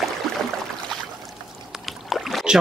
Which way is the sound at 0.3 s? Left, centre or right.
Centre.